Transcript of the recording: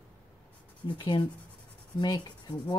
You can make